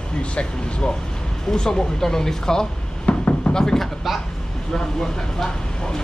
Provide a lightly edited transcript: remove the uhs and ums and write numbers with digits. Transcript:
Few seconds as well. Also, what we've done on this car, nothing at the back, we haven't worked at the back.